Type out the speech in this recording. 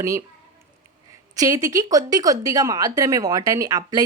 చేతికి కొద్ది కొద్దిగా మాత్రమే వాటర్ని అప్లై.